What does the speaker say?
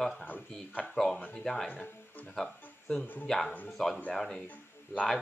หาวิธีคัดกรองมันให้ได้นะครับ ซึ่งทุกอย่างมีสอนอยู่แล้วในไลฟ์